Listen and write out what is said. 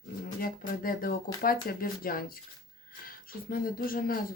Як пройде деокупація Бердянськ? Щось в мене дуже назва.